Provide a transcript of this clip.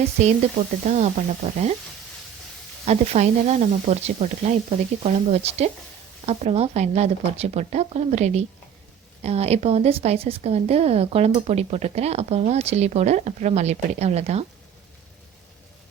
சேர்ந்து போட்டு தான் பண்ண போகிறேன். அது ஃபைனலாக நம்ம பொரித்து போட்டுக்கலாம். இப்போதைக்கு குழம்பு வச்சுட்டு அப்புறமா ஃபைனலாக அது பொரித்து போட்டால் குழம்பு ரெடி. இப்போ வந்து ஸ்பைசஸ்க்கு வந்து குழம்பு பொடி போட்டுக்கிறேன். அப்புறமா சில்லி பவுடர், அப்புறம் மல்லிப்பொடி, அவ்வளோதான்.